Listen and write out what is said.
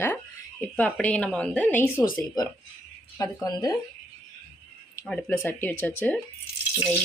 இப்போ அப்படியே நம்ம வந்து நெய் சோறு செய்ய போகிறோம். அதுக்கு வந்து அடுப்பில் சட்டி வச்சாச்சு. நெய்.